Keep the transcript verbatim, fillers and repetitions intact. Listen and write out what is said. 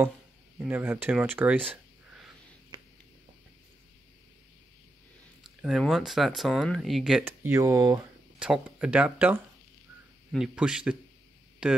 You never have too much grease. And then once that's on, you get your top adapter and you push the, the